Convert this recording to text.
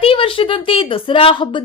ಪ್ರತಿ ವರ್ಷದಂತೆ ದಸರಾ ಹಬ್ಬದ.